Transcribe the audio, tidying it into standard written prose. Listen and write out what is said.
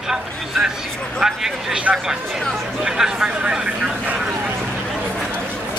Początku sesji, a nie gdzieś na końcu. Czy ktoś z Państwa jeszcze chciałby zabrać głos?